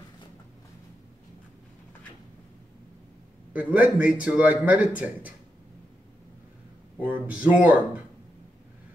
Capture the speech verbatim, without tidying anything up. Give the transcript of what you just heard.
It led me to like meditate or absorb.